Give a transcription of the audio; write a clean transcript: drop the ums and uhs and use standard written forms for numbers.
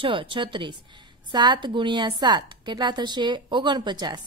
6, 36. 7 ગુણ્યા 7 કેટલા થશે? 49.